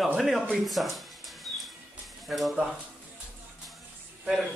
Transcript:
Jauhelihapizza. Ja.